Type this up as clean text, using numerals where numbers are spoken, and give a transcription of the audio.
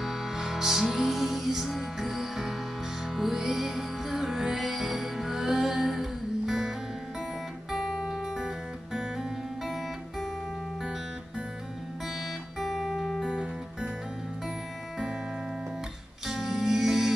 She's a girl with a red balloon.